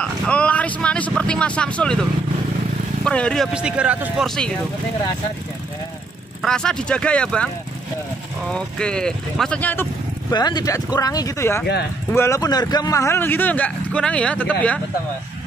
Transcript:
Laris manis seperti Mas Samsul itu. Per hari habis 300 porsi gitu. Yang penting rasa dijaga. Rasa dijaga ya, Bang? Ya, oke. Maksudnya itu bahan tidak dikurangi gitu ya? Enggak. Walaupun harga mahal gitu ya enggak dikurangi ya, tetap ya? Tetap, Mas.